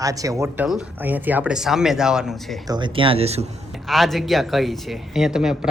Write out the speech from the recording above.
આ છે હોટલ, અહીંયાથી આપણે સામે જવાનું છે, તો હવે ત્યાં જશું. આ જગ્યા કઈ છે? અહીંયા તમે.